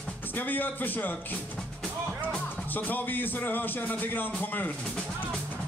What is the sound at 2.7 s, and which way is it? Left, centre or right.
Speech, left.